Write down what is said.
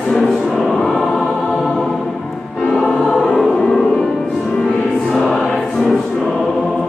So strong. Oh, something inside so strong.